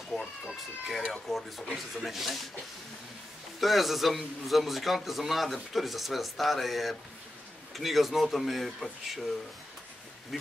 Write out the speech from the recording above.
Akord, kako se, kateri akordi so, kako se zamenja, ne. To je za muzikante, za mlade, tudi za seveda stare, je knjiga z notami pač.